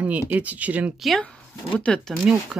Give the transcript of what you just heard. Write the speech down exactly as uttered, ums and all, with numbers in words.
Они, эти черенки, вот это Milk.